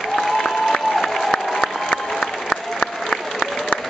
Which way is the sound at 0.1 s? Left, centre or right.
Centre.